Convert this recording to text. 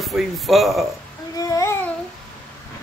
Before you fall.